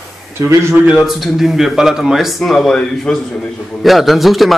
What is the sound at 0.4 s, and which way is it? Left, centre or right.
Speech, right.